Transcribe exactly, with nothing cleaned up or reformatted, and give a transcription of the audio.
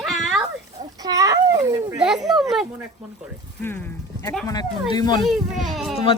Cow? Cow? That's not my মন এক মন করে। হুম, এক মন এক মন, দুই মন। Favorite. তোমার।